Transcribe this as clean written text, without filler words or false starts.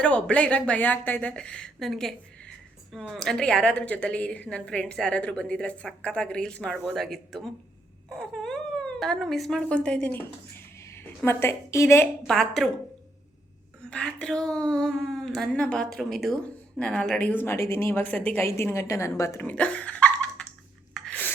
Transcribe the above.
ಒಬ್ಬಳೇ ಇರೋಕ್ಕೆ ಭಯ ಆಗ್ತಾಯಿದೆ ನನಗೆ. ಅಂದರೆ ಯಾರಾದರೂ ಜೊತೆಲಿ ನನ್ನ ಫ್ರೆಂಡ್ಸ್ ಯಾರಾದರೂ ಬಂದಿದ್ದರೆ ಸಖತ್ತಾಗಿ ರೀಲ್ಸ್ ಮಾಡ್ಬೋದಾಗಿತ್ತು. ನಾನು ಮಿಸ್ ಮಾಡ್ಕೊತಾ ಇದ್ದೀನಿ. ಮತ್ತು ಇದೇ ಬಾತ್ರೂಮ್. ನನ್ನ ಬಾತ್ರೂಮ್ ಇದು. ನಾನು ಆಲ್ರೆಡಿ ಯೂಸ್ ಮಾಡಿದ್ದೀನಿ. ಇವಾಗ ಸದ್ಯಕ್ಕೆ 5 ದಿನ ಗಂಟೆ ನನ್ನ ಬಾತ್ರೂಮ್ ಇದು.